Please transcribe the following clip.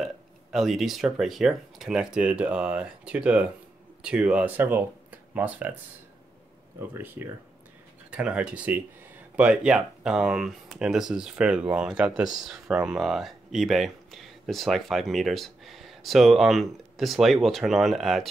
LED strip right here connected to several MOSFETs over here. Kind of hard to see, but yeah, and this is fairly long. I got this from eBay. It's like 5 meters. So this light will turn on at